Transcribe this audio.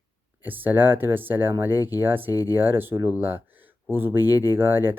Esselatu vesselamu aleyke ya seyyidi ya Resulullah. Huz bi yedi gale.